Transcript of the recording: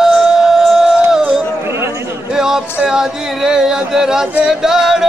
आपे आदी रे अधराते।